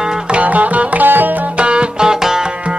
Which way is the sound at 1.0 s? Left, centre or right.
Right.